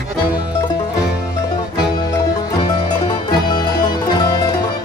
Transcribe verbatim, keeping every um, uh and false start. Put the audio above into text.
(no speech)